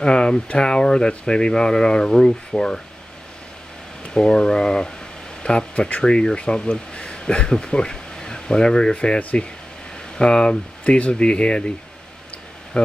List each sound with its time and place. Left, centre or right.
0.0 s speech: left
4.1 s speech: centre
10.8 s speech: left
12.7 s speech: left